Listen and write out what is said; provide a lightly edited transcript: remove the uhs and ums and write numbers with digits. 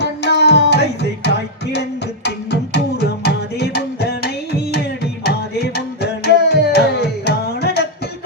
நன்னா. தைதை காய்க்கிழங்கு தின்னும் கூற மாதே உந்தனை அடி மாதே உந்தனை. கானகத்தில்.